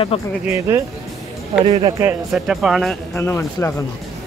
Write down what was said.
ഒക്കെ ചെയ്ത് ഒരുവിധമൊക്കെ സെറ്റപ്പാണ് എന്ന് മനസ്സിലാക്കുന്നു.